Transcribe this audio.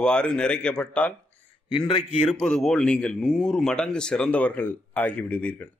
அவ்வாறு நிறைக்கப்பட்டால் இன்றைக்கு இருப்பது போல் நீங்கள் 100 மடங்கு சிறந்தவர்கள் ஆகிவிடுவீர்கள்.